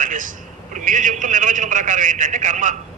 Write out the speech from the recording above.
ఇప్పుడు మీరు చెప్తున్న నిర్వచనం ప్రకారం ఏంటంటే కర్మ.